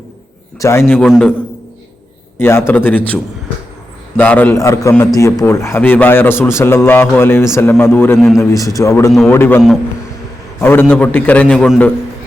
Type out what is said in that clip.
ചായ്ഞ്ഞുകൊണ്ട് യാത്ര തിരിച്ചു. ദാറുൽ അർക്കം എത്തിയപ്പോൾ ഹബീബായ റസൂൽ സല്ലല്ലാഹു അലൈഹി വസല്ലമ ദൂരെ നിന്ന് വീക്ഷിച്ചു. അവിടുന്ന് ഓടി വന്നു. അവിടുന്ന് പൊട്ടിക്കരഞ്ഞുകൊണ്ട്